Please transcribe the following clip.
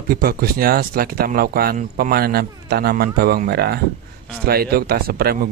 Lebih bagusnya setelah kita melakukan pemanenan tanaman bawang merah, setelah itu kita spray.